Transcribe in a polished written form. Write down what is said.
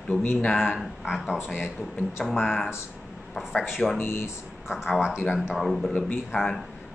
Dominan, atau saya itu pencemas, perfeksionis, kekhawatiran terlalu berlebihan.